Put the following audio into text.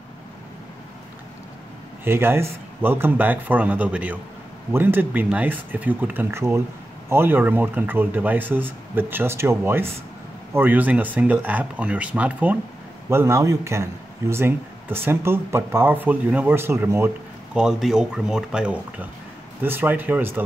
Hey guys, welcome back for another video. Wouldn't it be nice if you could control all your remote control devices with just your voice or using a single app on your smartphone? Well, now you can, using the simple but powerful universal remote called the Oak Remote by Octa. This right here is the